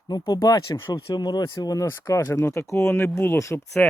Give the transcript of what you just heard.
Ну, побачимо, що в цьому році воно скаже. Ну, такого не було, щоб це.